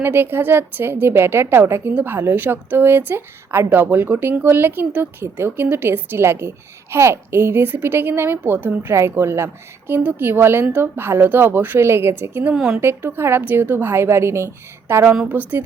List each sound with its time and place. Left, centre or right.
0.0 s a woman's voice: right
12.5 s speech: centre
12.8 s a woman's voice: right
15.3 s speech: right